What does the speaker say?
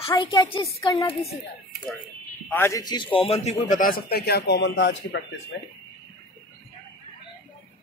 High catches करना भी सीखा। आज एक चीज कॉमन थी, कोई बता सकता है क्या कॉमन था आज की प्रैक्टिस में?